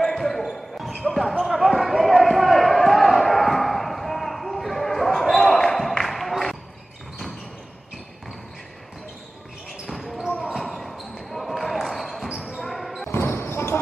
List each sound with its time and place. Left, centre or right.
0.0 s basketball bounce: centre
9.8 s basketball bounce: centre
13.0 s basketball bounce: left